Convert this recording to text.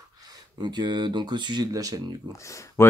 Donc au sujet de la chaîne, du coup. Ouais.